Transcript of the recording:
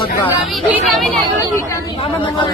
Vitamin, এগুলো vitamin.